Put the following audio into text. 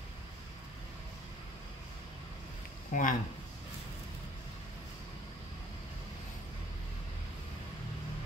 One.